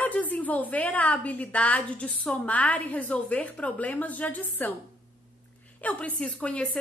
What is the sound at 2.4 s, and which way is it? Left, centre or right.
A woman's voice, left.